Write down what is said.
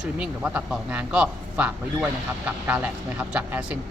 Streaming หรือว่าตัดต่องานก็ฝากไว้ด้วยนะครับ กับ Galax นะครับจาก Accenture.